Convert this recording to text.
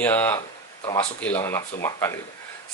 Termasuk kehilangan nafsu makan gitu.